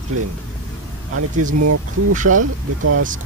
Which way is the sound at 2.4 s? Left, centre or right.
Right.